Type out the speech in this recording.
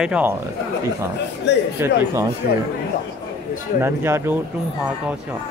拍照的地方，这地方是南加州中华高校。